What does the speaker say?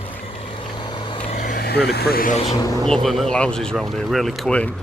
Really pretty though, some lovely little houses round here, really quaint.